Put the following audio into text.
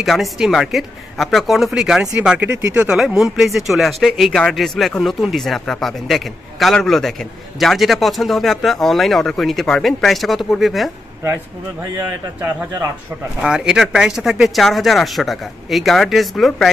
Garden city market, আপনার Karnaphuli garden city মার্কেটের তৃতীয় তলায় মুন প্লেসে চলে আসলে এই গার্ড ড্রেসগুলো এখন নতুন ডিজাইন আপনারা পাবেন। দেখেন কালারগুলো দেখেন, যার যেটা পছন্দ হবে আপনারা অনলাইনে অর্ডার করে নিতে পারবেন। প্রাইসটা কত পড়বে ভাইয়া? প্রাইস পড়বে ভাইয়া এটা 4800 টাকা। আর এটার প্রাইসটা থাকবে 4800 টাকা। এই গার্ড ড্রেসগুলোর প্রাইস।